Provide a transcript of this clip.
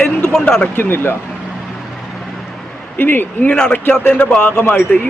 എന്തുകൊണ്ട് അടയ്ക്കുന്നില്ല? ഇനി ഇങ്ങനെ അടയ്ക്കാത്തതിന്റെ ഭാഗമായിട്ട് ഈ